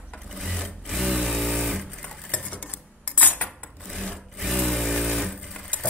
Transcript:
(no speech)